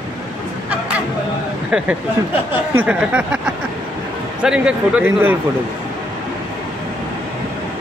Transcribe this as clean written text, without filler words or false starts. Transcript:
Sir इनका एक photo. इनका भी फोटो।